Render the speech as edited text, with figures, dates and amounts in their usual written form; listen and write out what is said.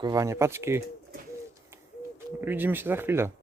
Pakowanie paczki. Widzimy się za chwilę.